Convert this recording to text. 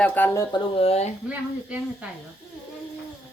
แล้วกันเลยปะลุงเอ้ย แม่เขาจะแกล้งให้ไก่เหรอ?